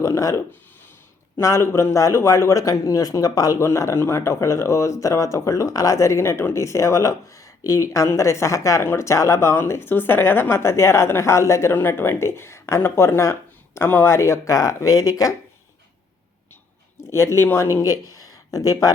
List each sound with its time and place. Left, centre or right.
0.0 s speech: left
1.4 s speech: left
3.6 s speech: left
11.7 s speech: left
17.1 s speech: left